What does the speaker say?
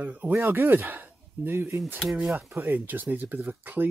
We are good. New interior put in, just needs a bit of a clean.